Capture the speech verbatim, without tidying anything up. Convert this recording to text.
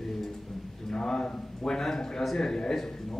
De, de una buena democracia sería eso, que uno